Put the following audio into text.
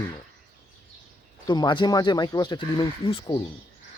তো মাঝে মাঝে microbus elements use করুন।